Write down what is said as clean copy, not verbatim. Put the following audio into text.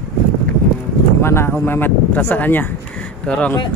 Gimana Om Memet perasaannya dorong?